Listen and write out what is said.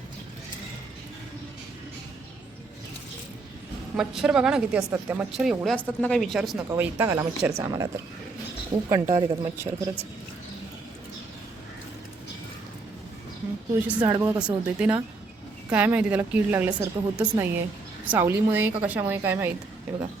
मच्छर बघा ना किती असतात त्या. मच्छर एवढे असतात ना, काही विचारूच नका. वैताग आला मच्छरचा आम्हाला तर. खूप कंटाळा येतात मच्छर खरंच. तुळशीचं झाड बघा कसं होतंय ते ना, काय माहिती त्याला कीड लागल्यासारखं होतच नाही आहे. सावलीमुळे का कशामुळे काय माहीत. हे बघा.